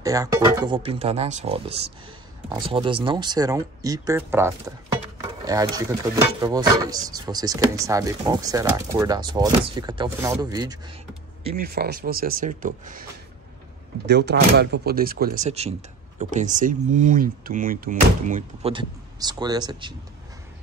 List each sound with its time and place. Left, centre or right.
0.0 s speech: centre
11.5 s speech: right
14.0 s speech: right; by 20.0 s centre